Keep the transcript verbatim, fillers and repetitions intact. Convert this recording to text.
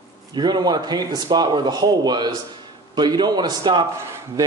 You're gonna wanna paint the spot where the hole was, but you don't wanna stop there.